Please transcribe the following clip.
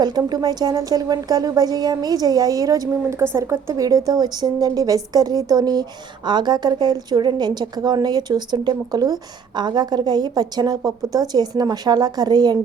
Welcome to my channel Telugu వంటకాలు బజయ్య మీ జయ. ఈరోజు మీ ముందుకు సరికొత్త వీడియోతో వచ్చిందండి. వెజ్ కర్రీతోని ఆగాకరకాయలు చూడండి ఎంత చక్కగా ఉన్నాయో చూస్తుంటే ముక్కలు. ఆగాకరకాయ పచ్చెనగపప్పుతో చేసిన మసాలా కర్రీ అండి.